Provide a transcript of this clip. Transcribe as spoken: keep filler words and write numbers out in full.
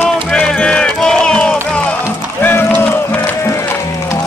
Mene Boga, evo mene.